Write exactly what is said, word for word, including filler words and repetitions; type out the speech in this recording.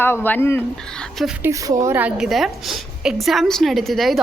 One fifty four ಆಗಿದೆ. Exams ನಡೀತಿದೆ ಇದು.